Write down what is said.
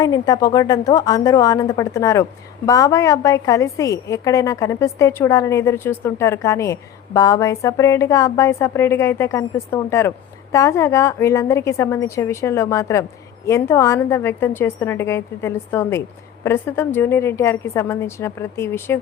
ఇంత పొగడడంతో అందరూ ఆనందపడుతున్నారు. బాబాయ్ అబ్బాయి కలిసి ఎక్కడైనా కనిపిస్తే చూడాలని ఎదురు చూస్తుంటారు. కానీ బాబాయ్ సపరేట్గా, అబ్బాయి సపరేట్గా అయితే కనిపిస్తూ ఉంటారు. తాజాగా వీళ్ళందరికీ సంబంధించిన విషయంలో మాత్రం ఎంతో ఆనందం వ్యక్తం చేస్తున్నట్టుగా అయితే తెలుస్తోంది. ప్రస్తుతం జూనియర్ ఎన్టీఆర్కి సంబంధించిన ప్రతి విషయం.